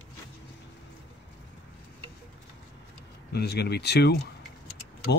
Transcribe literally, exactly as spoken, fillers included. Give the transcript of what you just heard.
Then there's gonna be two bolts.